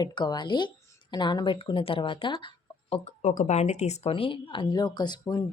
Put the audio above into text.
పెట్టుకోవాలి. నానబెట్టుకున్న తర్వాత ఒక బాండి తీసుకొని అందులో ఒక స్పూన్.